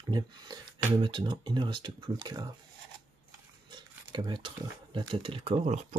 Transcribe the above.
Bien, et bien maintenant, il ne reste plus qu'à mettre la tête et le corps. Alors pour